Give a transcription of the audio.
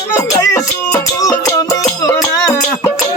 তাই শুধু যন্ত্রণা।